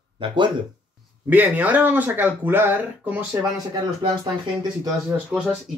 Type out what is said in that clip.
¿De acuerdo? Bien, y ahora vamos a calcular cómo se van a sacar los planos tangentes y todas esas cosas y